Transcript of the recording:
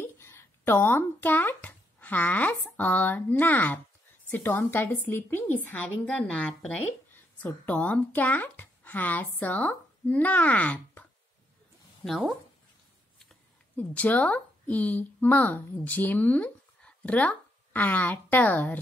Tom Cat has a nap. See, Tom Cat is sleeping, is having a nap, right? So Tom Cat has a nap. Now, J E M, Jim, R at.